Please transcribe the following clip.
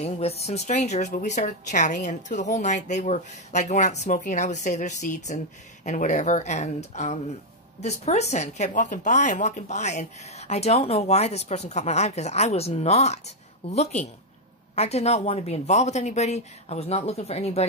With some strangers, but we started chatting, and through the whole night they were like going out and smoking, and I would save their seats and whatever. And this person kept walking by and walking by, and I don't know why this person caught my eye, because I was not looking. I did not want to be involved with anybody. I was not looking for anybody.